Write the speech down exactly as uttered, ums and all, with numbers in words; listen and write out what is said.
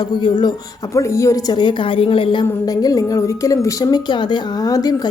ആകുകയുള്ളൂ. അപ്പോൾ ഈ ഒരു ചെറിയ കാര്യങ്ങളെല്ലാം ഉണ്ടെങ്കിൽ നിങ്ങൾ ഒരിക്കലും വിഷമിക്കാതെ ആദ്യം.